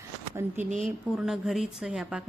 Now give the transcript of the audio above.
पण तिने पूर्ण घरीच ह्या पाकळ्या.